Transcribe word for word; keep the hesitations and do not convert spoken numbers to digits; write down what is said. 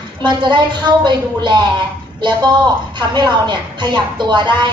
มันจะได้เข้าไปดูแล แล้วก็ทำให้เราเนี่ยขยับตัวได้